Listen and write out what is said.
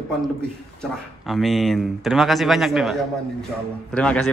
Depan lebih cerah. Amin. Terima kasih banyak nih, Pak. Yaman, insya Allah. Terima kasih.